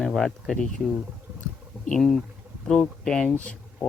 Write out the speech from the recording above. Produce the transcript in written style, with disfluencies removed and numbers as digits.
વાત કરીશું ઇમ્પોર્ટન્સ.